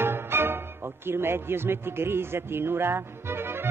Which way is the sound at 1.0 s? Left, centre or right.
Right.